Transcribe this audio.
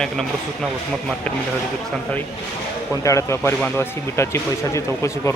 एक नंबर सूचना, वसमत मार्केटमध्ये हळदी संताळी कोणत्या आड्यात व्यापारी बांधवाशी बिटाची पैशाची चौकशी करून.